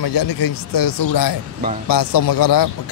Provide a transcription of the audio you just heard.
មួយរយៈនេះឃើញស្ទើរស៊ូដែរ បាទ សូមឲ្យគាត់ថា។